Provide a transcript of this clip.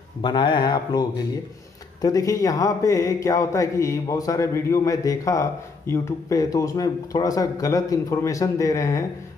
बनाया है आप लोगों के लिए। तो देखिए यहाँ पे क्या होता है कि बहुत सारे वीडियो मैं देखा यूट्यूब पे, तो उसमें थोड़ा सा गलत इन्फॉर्मेशन दे रहे हैं।